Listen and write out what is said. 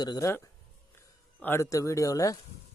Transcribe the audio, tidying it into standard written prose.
இருக்கிறேன். அடுத்த வீடியோவில்.